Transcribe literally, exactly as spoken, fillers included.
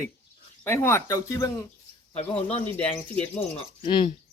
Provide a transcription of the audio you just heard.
ไปฮอดเจ้าขี้เบิ่งข่อยไปฮอดนอนนี่แดงสิบเอ็ดโมงเนาะ อืม